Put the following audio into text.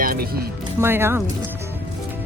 Miami Heat. Miami.